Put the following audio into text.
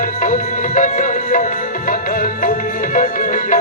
Govinda Jaya Radha Govinda Jaya.